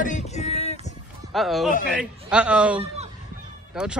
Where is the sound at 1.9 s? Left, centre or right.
Centre.